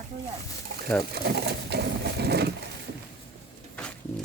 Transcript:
ตัวใหญ่ ครับ